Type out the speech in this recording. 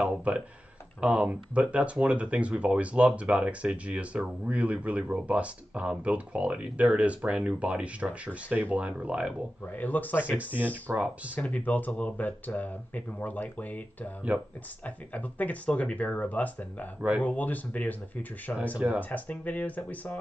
But that's one of the things we've always loved about XAG is their really, really robust build quality. There it is, brand new body structure, stable and reliable. Right. It looks like 60-inch props. It's going to be built a little bit maybe more lightweight. Yep. I think it's still going to be very robust, and we'll do some videos in the future showing some of the testing videos that we saw.